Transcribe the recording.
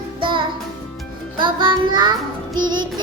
Da babamla birlikte.